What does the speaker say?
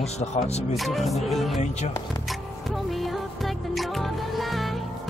Dan gaat ze weer terug in de elementje. Roll me up like the northern lights.